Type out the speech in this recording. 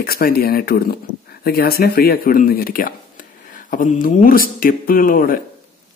Expand ചെയ്യാനായിട്ട് വിടുന്നു. അത് ഗ്യാസിനെ ഫ്രീ ആക്കി വിടുന്നു വിചാരിക്കുക. അപ്പം 100 സ്റ്റെപ്പുകളോടെ.